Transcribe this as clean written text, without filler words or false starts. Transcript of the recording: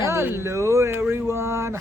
Hello everyone.